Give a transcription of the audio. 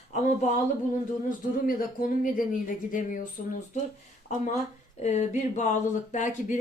Ama bağlı bulunduğunuz durum ya da konum nedeniyle gidemiyorsunuzdur. Ama bir bağlılık, belki bir